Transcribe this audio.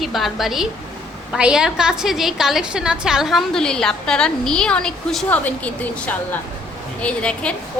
বারবারই ভাইয়ার কাছে যে কালেকশন আছে আলহামদুলিল্লাহ আপনারা নিয়ে অনেক খুশি হবেন কিন্তু ইনশাল্লাহ। এই যে দেখেন।